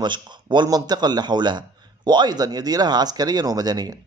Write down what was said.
دمشق والمنطقة اللي حولها، وأيضا يديرها عسكريا ومدنيا.